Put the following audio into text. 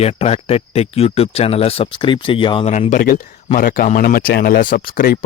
Tractor tech YouTube சேனலை subscribe செய்யாத நண்பர்கள் மறக்காமல் நம்ம சேனலை சப்ஸ்கிரைப்.